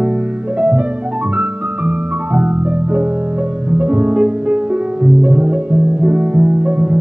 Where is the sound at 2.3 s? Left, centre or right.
Right.